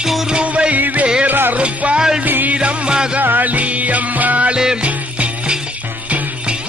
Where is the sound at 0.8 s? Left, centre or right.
Right.